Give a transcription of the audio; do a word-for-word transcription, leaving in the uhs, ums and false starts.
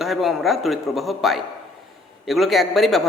হয় এবং আমরা তড়িৎ প্রবাহ পাই। এগুলোকে একবারই ব্যবহার।